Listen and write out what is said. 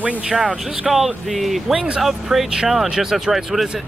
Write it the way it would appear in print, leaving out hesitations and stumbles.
Wing Challenge. This is called the Wings of Prey Challenge. Yes, that's right. So it is an